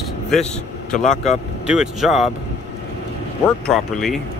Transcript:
This to lock up, do its job, work properly.